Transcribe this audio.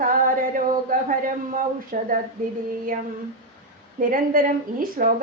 സംസാരരോഗഹരം ഔഷധദ്വിതീയം. നിരന്തരം ഈ ശ്ലോകം.